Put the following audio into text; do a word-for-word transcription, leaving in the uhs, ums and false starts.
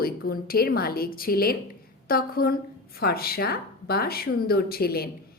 বৈকুণ্ঠের মালিক ছিলেন তখন ফর্সা বা সুন্দর ছিলেন।